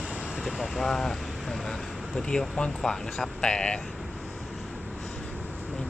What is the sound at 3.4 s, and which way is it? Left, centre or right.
Speech, left.